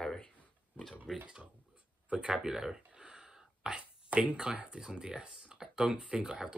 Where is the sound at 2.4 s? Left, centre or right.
Centre.